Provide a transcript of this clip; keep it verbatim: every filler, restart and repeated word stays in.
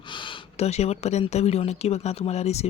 तर शेवटपर्यंत व्हिडिओ नक्की बघा, तुम्हाला रेसिपी.